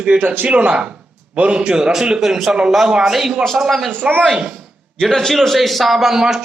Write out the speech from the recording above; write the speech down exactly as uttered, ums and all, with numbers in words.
এটা ছিল না, বরঞ্চ রাসূল করিম সাল্লাল্লাহু আলাইহি ওয়াসাল্লামের সময় যেটা ছিল সেই শাবান মাস।